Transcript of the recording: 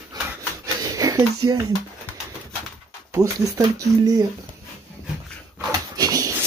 Хозяин. После стольки лет.